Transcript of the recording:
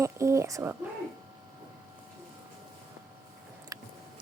အေးရဆိုတော့။